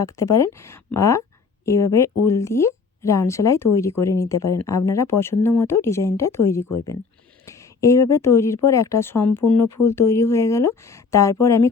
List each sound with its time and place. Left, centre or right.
0.0 s speech: centre